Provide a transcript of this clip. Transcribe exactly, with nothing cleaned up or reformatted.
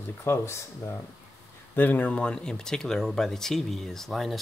Close. The living room one in particular, over by the T V, is Linus.